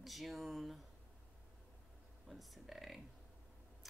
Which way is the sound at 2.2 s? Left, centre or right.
Centre.